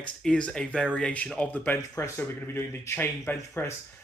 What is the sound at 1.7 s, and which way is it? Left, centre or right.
Speech, left.